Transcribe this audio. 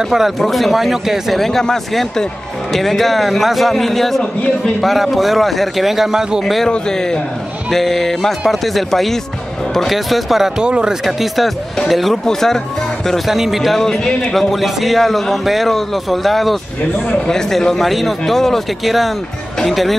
Para el próximo año que se venga más gente, que vengan más familias para poderlo hacer, que vengan más bomberos de más partes del país, porque esto es para todos los rescatistas del Grupo USAR, pero están invitados los policías, los bomberos, los soldados, los marinos, todos los que quieran intervenir.